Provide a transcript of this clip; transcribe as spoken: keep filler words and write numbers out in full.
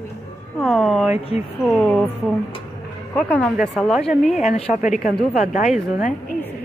Ai, que fofo. Qual que é o nome dessa loja, Mi? É no Shopping Aricanduva, Daiso, né? Isso.